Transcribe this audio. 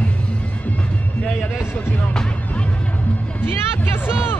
Ok, adesso ginocchio. Ginocchio su!